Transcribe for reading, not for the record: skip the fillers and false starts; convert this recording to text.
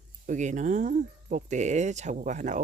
여기는 목대에 자구가 하나.